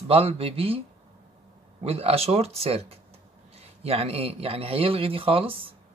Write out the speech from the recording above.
Bulb B with a short circuit. يعني إيه؟ يعني هيلغي دي خالص.